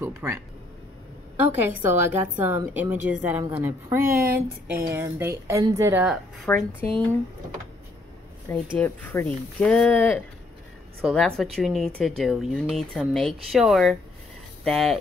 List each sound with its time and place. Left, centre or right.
0.0 s a woman's voice: centre
1.6 s a woman's voice: centre
4.1 s speech: right
4.9 s a woman's voice: centre
6.5 s speech: centre
8.7 s a woman's voice: centre